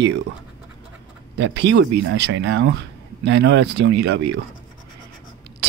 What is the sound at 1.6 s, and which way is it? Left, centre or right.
A man's voice, right.